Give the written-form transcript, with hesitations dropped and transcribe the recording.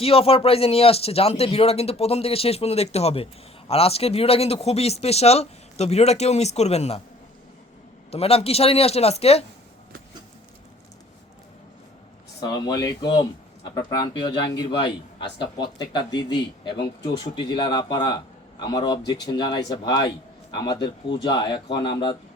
কি অফার প্রাইসে নিয়ে আসছে জানতে ভিডিওটা কিন্তু প্রথম থেকে শেষ পর্যন্ত দেখতে হবে। আর আজকের ভিডিওটা কিন্তু খুবই স্পেশাল, তো ভিডিওটা কেউ মিস করবেন না। তো ম্যাডাম, কি শাড়ি নিয়ে আসলেন আজকে? আসসালামু আলাইকুম, আপনার প্রাণপ্রিয় জাহাঙ্গীর ভাই। আজকে প্রত্যেকটা দিদি এবং 64 জেলার আপারা আমার অবজেকশন জানাইছে, ভাই আমাদের পূজা এখন আমরা।